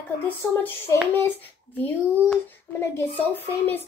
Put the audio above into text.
I could get so much famous views. I'm gonna get so famous.